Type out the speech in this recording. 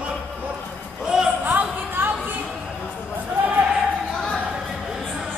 Al git, al git.